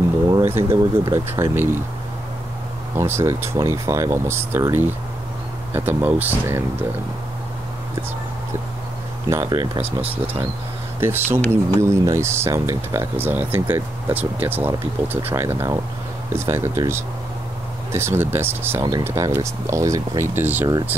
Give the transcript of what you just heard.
More, I think, that were good, but I've tried maybe, I want to say like 25, almost 30 at the most, and it's not very impressed most of the time. They have so many really nice sounding tobaccos, and I think that that's what gets a lot of people to try them out, is the fact that they have some of the best sounding tobacco. It's always a great desserts.